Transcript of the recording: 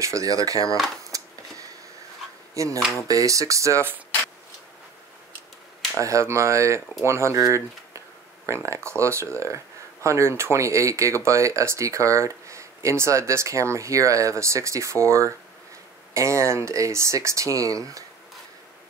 For the other camera. You know, basic stuff. I have my 100, bring that closer there, 128 gigabyte SD card. Inside this camera here I have a 64 and a 16.